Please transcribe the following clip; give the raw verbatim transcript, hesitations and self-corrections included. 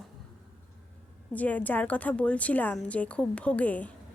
যে যার কথা বলছিলাম যে খুব ভোগে।